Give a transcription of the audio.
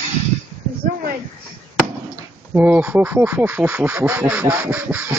Zoom.